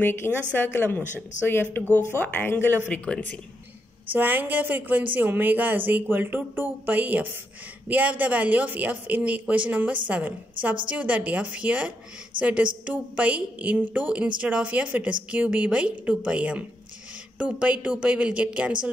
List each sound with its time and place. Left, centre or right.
0.0 s speech: left
2.9 s speech: left
4.1 s a woman's voice: right